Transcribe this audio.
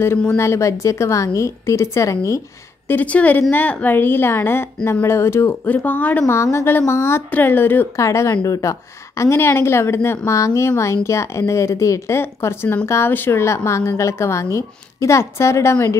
ഒരു 3-4 ബജ്ജിയൊക്കെ വാങ്ങി തിരിച്ചിറങ്ങി. തിരിച്ചു വരുന്ന വഴിയിലാണ് നമ്മൾ ഒരുപാട് മാങ്ങകൾ മാത്രമുള്ളൊരു കട കണ്ടു കേട്ടോ. അങ്ങനെയാണെങ്കിൽ അവിടുന്ന് മാങ്ങയും വാങ്ങിക്കുക എന്ന് കരുതിയിട്ട് കുറച്ച് നമുക്ക് ആവശ്യമുള്ള മാങ്ങകളൊക്കെ വാങ്ങി. ഇത് അച്ചാറിടാൻ വേണ്ടി.